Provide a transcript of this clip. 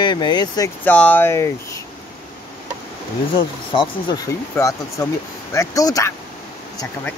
Mäßig Zeug. Wieso sagst du so Schimpfwörter zu mir? Weil du da! Sag einmal.